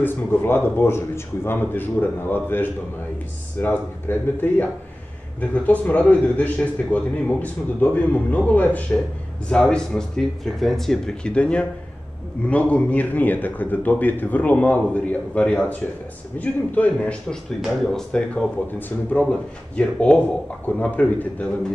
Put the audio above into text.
Smo ga Vlada Božović, koji vama dežura na lab vežbama iz raznih predmeta, i ja. Dakle, to smo radili 96. godine i mogli smo da dobijemo mnogo lepše zavisnosti frekvencije prekidanja, mnogo mirnije, dakle da dobijete vrlo malu varijaciju FS-a. Međutim, to je nešto što i dalje ostaje kao potencijalni problem, jer ovo, ako napravite da vam je